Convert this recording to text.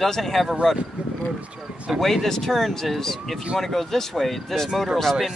Doesn't have a rudder. The way this turns is, if you want to go this way, this motor will spin.